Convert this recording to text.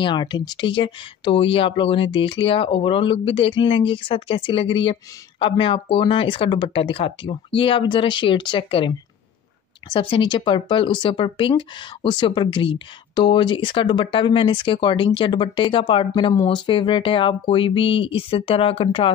8 inch, ठीक है। तो ये आप लोगों ने देख लिया, ओवरऑल लुक भी देख लें लहंगे के साथ कैसी लग रही है। अब मैं आपको ना इसका दुपट्टा दिखाती हूँ। ये आप ज़रा शेड चेक करें, सबसे नीचे पर्पल, उससे ऊपर पिंक, उससे ऊपर ग्रीन। तो जी इसका दुपट्टा भी मैंने इसके अकॉर्डिंग किया। दुपट्टे का पार्ट मेरा मोस्ट फेवरेट है। आप कोई भी इस तरह कंट्रास्ट।